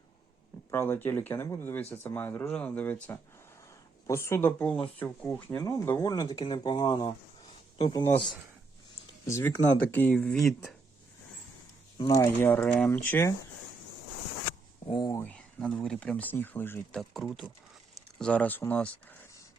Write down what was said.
Правда, телек я не буду дивитися, це моя дружина дивиться. Посуда повністю в кухні, ну, довольно таки непогано. Тут у нас з вікна такий вид на Яремче. Ой, на дворі прям сніг лежить, так круто. Зараз у нас.